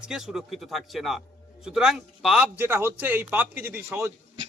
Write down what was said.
আজকে সুরক্ষিত থাকছে না। সুতরাং পাপ যেটা হচ্ছে, এই পাপকে যদি সহজ।